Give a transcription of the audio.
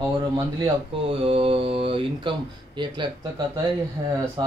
और मंथली आपको इनकम 1 लाख तक आता है।